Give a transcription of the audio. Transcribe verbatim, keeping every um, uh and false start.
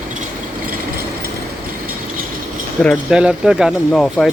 Red alert കാരണം ഇന്ന് ഓഫായി.